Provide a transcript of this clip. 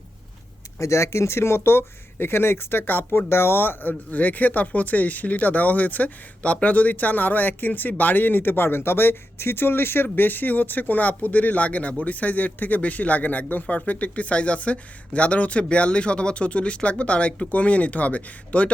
এই যে 1 ইঞ্চির মতো এখানে এক্সট্রা কাপড় দেওয়া রেখে তারপর হচ্ছে এই শিলিটা দেওয়া হয়েছে। তো আপনারা যদি চান আরও 1 ইঞ্চি বাড়িয়ে নিতে পারবেন, তবে 46-এর বেশি হচ্ছে কোনো আপুদেরই লাগে না, বডি সাইজ এর থেকে বেশি লাগে না, একদম পারফেক্ট একটি সাইজ আছে। যাদের হচ্ছে 42 অথবা 44 লাগবে তারা একটু কমিয়ে নিতে হবে। তো এটা।